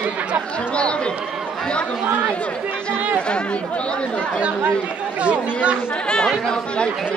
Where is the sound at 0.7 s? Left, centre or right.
Left.